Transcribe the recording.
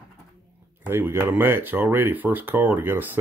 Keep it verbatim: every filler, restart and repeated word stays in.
Hey, we got a match already. First card, we got a